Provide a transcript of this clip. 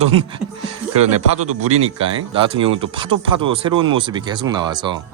그러네. 파도도 물이니까. 나 같은 경우는 또 파도 파도 새로운 모습이 계속 나와서.